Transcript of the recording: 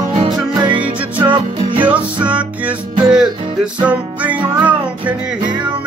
To Major Tom, your circuit's dead. There's something wrong, can you hear me?